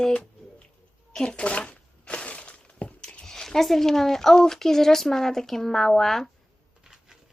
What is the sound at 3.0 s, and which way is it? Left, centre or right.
Speech, centre.